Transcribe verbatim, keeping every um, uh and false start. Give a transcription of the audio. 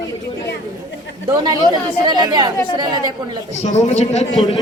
दोन आली तर दुसऱ्याला द्या, दुसऱ्याला द्या कोणाला तरी. सर्वांना चिठ्ठ्या आहेत थोडे.